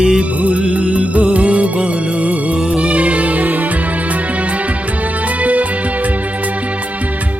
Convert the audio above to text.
ভুলবো বলো?